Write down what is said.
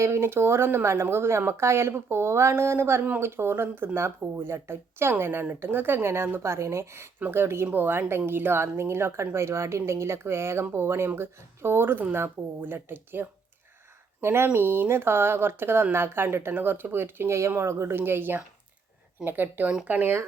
പിന്നെ ചോറൊന്നും വേണ്ട നമുക്ക്. നമുക്കായാലും ഇപ്പോൾ പോവാണ് എന്ന് പറയുമ്പോൾ നമുക്ക് ചോറൊന്നും തിന്നാൻ പോവില്ല കേട്ടോ. ഉച്ച അങ്ങനെയാണ് കേട്ടോ. നിങ്ങൾക്ക് എങ്ങനെയാണെന്ന് പറയണേ. നമുക്ക് എവിടേക്കും പോകാനുണ്ടെങ്കിലോ എന്തെങ്കിലുമൊക്കെ പരിപാടി ഉണ്ടെങ്കിലൊക്കെ വേഗം പോവുകയാണെങ്കിൽ നമുക്ക് ചോറ് തിന്നാൻ പോവില്ല കേട്ടോ. ഉച്ച അങ്ങനെ മീൻ കുറച്ചൊക്കെ നന്നാക്കാണ്ട് കേട്ടോ. കുറച്ച് പൊരിച്ചും ചെയ്യാം, മുളകിടും ചെയ്യാം. പിന്നെ കെട്ടിയോനിക്കാണെങ്കിൽ.